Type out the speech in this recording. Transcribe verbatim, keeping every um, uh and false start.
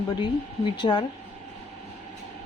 विचार.